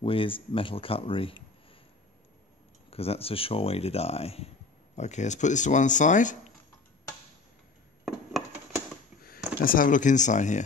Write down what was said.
with metal cutlery, because that's a sure way to die. Okay, let's put this to one side. Let's have a look inside here.